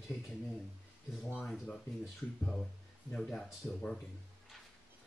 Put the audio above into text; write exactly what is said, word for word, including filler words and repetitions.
Take him in, his lines about being a street poet no doubt still working.